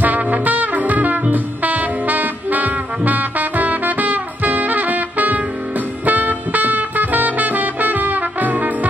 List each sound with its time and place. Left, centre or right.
0.0 s music: right